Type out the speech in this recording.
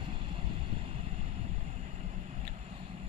(no speech)